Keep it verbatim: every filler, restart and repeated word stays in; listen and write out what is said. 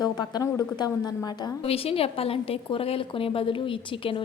ఒక పక్కన ఉడుకుతా ఉందన్నమాట. విషయం చెప్పాలంటే కూరగాయలు కొనే బదులు ఈ చికెన్.